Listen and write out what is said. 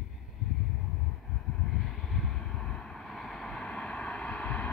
(no speech)